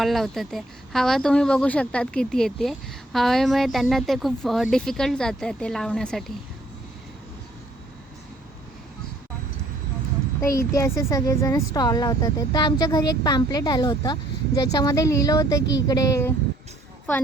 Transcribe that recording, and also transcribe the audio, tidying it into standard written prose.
लावतात ते. हवा तुम्ही बघू शकतात किती येते. हवेमुळे त्यांना ते खूप डिफिकल्ट जातं आहे ते लावण्यासाठी. तर इथे असे सगळेजण स्टॉल लावतात आहे. तर आमच्या घरी एक पॅम्पलेट आलं होतं, ज्याच्यामध्ये लिहिलं होतं की इकडे फन.